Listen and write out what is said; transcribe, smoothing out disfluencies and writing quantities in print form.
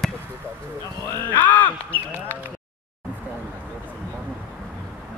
Ja!